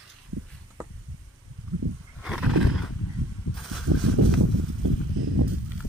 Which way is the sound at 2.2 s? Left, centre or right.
Centre.